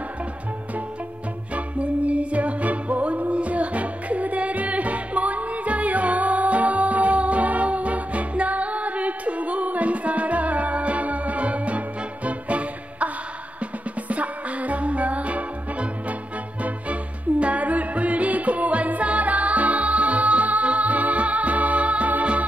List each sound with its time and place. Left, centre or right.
1.5 s music: right